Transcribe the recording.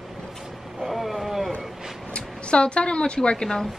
So tell them what you're working on.